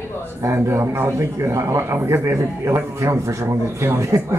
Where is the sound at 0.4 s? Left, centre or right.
Right.